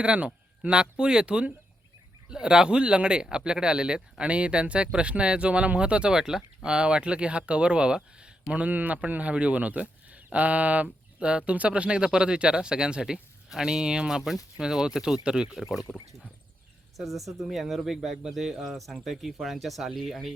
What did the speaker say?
मित्रांनो, नागपूर येथून राहुल लंगडे आपल्याकडे आलेले आहेत आणि त्यांचा एक प्रश्न आहे जो मला महत्त्वाचा वाटला, वाटलं की हा कवर व्हावा म्हणून आपण हा व्हिडिओ बनवतो आहे. तुमचा प्रश्न एकदा परत विचारा सगळ्यांसाठी आणि मग आपण म्हणजे त्याचं उत्तर रेकॉर्ड करू. सर, जसं तुम्ही ॲनरोबिक बॅगमध्ये सांगताय की फळांच्या साली आणि